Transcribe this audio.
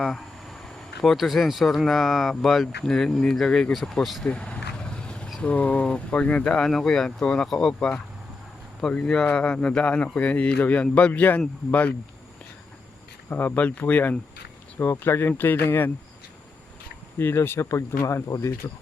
Photo sensor na bulb nilagay ko sa poste. So pag nadaanan ko yan, ito naka-off ah. Pag nadaanan ko yan, ilaw yan. Bulb yan, bulb. Bulb po yan. So plug and play lang yan. Ilaw siya pag dumaan ko dito.